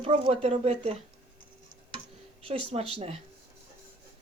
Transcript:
Пробувати робити щось смачне.